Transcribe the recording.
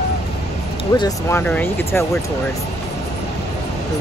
We're just wandering. You can tell we're tourists.